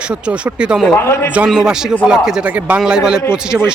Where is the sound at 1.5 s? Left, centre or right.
Centre.